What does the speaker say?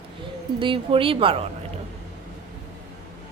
2 ভরি 12 আনা এটা।